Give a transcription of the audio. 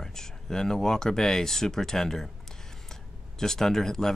Then the Walker Bay Supertender, just under